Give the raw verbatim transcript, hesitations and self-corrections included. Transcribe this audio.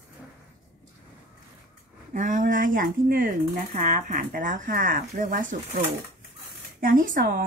เอาละอย่างที่หนึ่งนะคะ ผ่านไปแล้วค่ะ เรื่องวัสดุปลูก อย่างที่สอง